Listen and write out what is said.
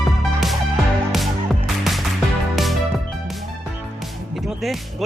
ইতিমধ্যে।